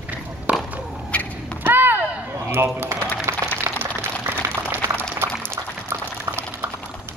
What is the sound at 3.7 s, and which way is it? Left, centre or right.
Boiling, right.